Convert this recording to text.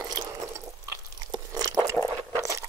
(no speech)